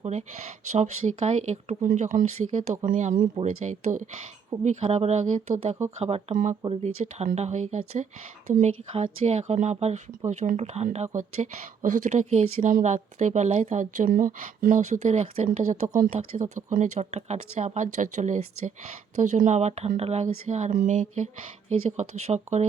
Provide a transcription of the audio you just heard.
করে সব শেখাই, একটুকুন যখন শেখে তখনই আমি পড়ে যাই, তো খুবই খারাপ লাগে। তো দেখো খাবারটা মা করে দিয়েছে, ঠান্ডা হয়ে গেছে, তো মেয়েকে খাওয়াচ্ছি। এখন আবার প্রচণ্ড ঠান্ডা করছে। ওষুধটা খেয়েছিলাম রাত্রেবেলায়, তার জন্য মানে ওষুধের অ্যাকশানটা যতক্ষণ থাকছে ততক্ষণে জ্বরটা কাটছে, আবার জ্বর চলে এসছে, তো ওই জন্য আবার ঠান্ডা লাগছে। আর মেয়েকে এই যে কত শখ করে।